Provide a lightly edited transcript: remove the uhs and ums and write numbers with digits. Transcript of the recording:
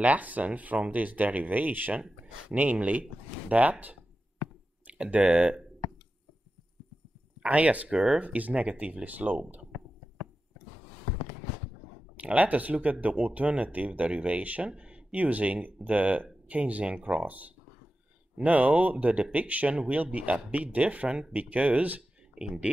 Lesson from this derivation, namely that the IS curve is negatively sloped. Let us look at the alternative derivation using the Keynesian cross. Now, the depiction will be a bit different because in this